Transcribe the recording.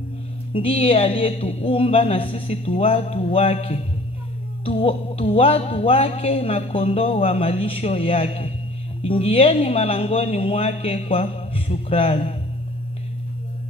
Ndiye aliyetuumba na sisi tu watu wake, tu watu wake na kondoo wa malisho yake. Ingieni malangoni mwake kwa shukrani.